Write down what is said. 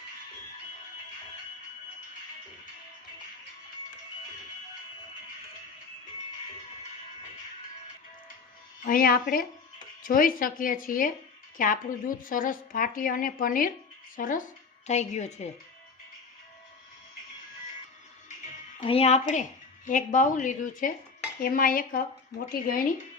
અહીંયા આપણે જોઈ શકીએ છીએ કે આપણું દૂધ સરસ ફાટી અને પનીર સરસ થઈ ગયું છે. અહીંયા આપણે એક બાઉલ લીધું છે, એમાં એક મોટી ગળણી.